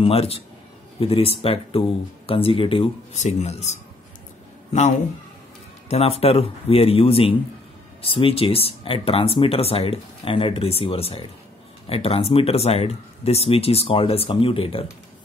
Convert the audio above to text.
Merge with respect to consecutive signals. Now, then after we are using switches at transmitter side and at receiver side. At transmitter side, this switch is called as commutator.